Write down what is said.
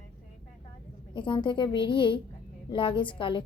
এখান থেকে বেরিয়েই লাগেজ কালেক্ট।